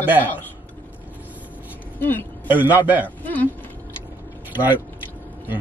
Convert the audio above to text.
Bad. It was not bad. Like.